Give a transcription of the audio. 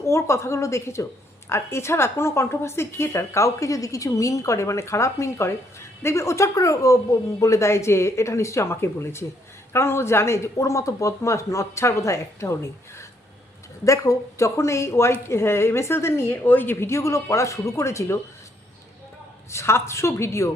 ওর কথাগুলো দেখেছো? আর এছাড়া কোনো কন্ট্রোভার্সি ক্রিয়েটার কাউকে যদি কিছু মিন করে, মানে খারাপ মিন করে, দেখবে ও চট করে ও বলে দেয় যে এটা নিশ্চয়ই আমাকে বলেছে, কারণ ও জানে যে ওর মতো বদমাস নচ্ছার বোধহয় একটাও নেই। দেখো, যখন এই এমএসএলদের নিয়ে ওই যে ভিডিওগুলো করা শুরু করেছিল, 700 ভিডিও।